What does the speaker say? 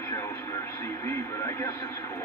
Shells in their CV, but I guess it's cool.